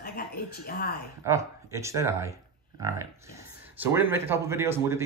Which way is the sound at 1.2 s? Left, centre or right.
Centre.